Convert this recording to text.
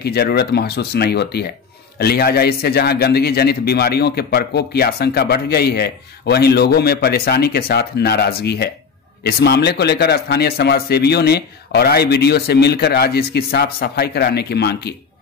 की जरूरत महसूस नहीं होती है। लिहाजा इससे जहां गंदगी जनित बीमारियों के प्रकोप की आशंका बढ़ गई है, वहीं लोगों में परेशानी के साथ नाराजगी है। इस मामले को लेकर स्थानीय समाज सेवियों ने औराई बीडीओ से मिलकर आज इसकी साफ सफाई कराने की मांग की।